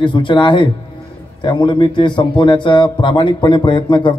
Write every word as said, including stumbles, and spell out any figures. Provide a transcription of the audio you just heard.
सूचना आहे, त्यामुळे मी ते संपवण्याचा प्रामाणिकपणे प्रयत्न करतो.